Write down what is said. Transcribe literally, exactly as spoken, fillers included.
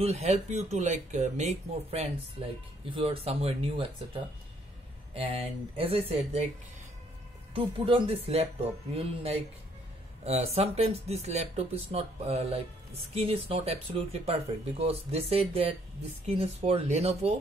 Will help you to like uh, make more friends, like if you are somewhere new, et cetera. And as I said, like to put on this laptop, you'll like uh, sometimes this laptop is not uh, like skin is not absolutely perfect, because they said that the skin is for Lenovo.